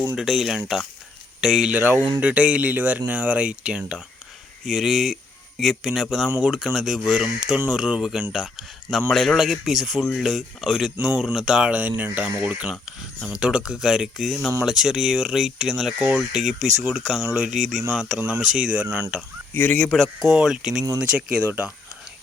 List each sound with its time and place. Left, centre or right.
0.2 s speech: centre
1.7 s speech: right
2.2 s speech: centre
4.6 s speech: centre
11.7 s speech: right
19.5 s speech: left
19.9 s speech: centre
20.3 s speech: centre